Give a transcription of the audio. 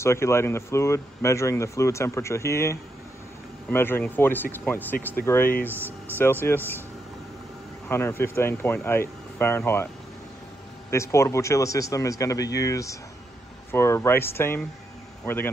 Circulating the fluid, measuring the fluid temperature here. I'm measuring 46.6 degrees Celsius, 115.8 Fahrenheit. This portable chiller system is going to be used for a race team where they're going